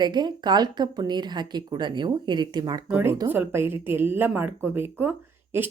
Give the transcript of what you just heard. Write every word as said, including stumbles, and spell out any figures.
ಕಾಲು cup ನೀರು ಹಾಕಿ ಕೂಡ ನೀವು ಈ ರೀತಿ ಮಾಡ್ಕೋಬೋದು. ಸ್ವಲ್ಪ ಈ ರೀತಿ ಎಲ್ಲ ಮಾಡ್ಕೋಬೇಕು. ಎಷ್ಟು.